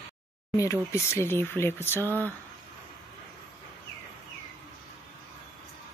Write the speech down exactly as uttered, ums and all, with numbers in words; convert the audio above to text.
मेरो peace lily फुलेको छ।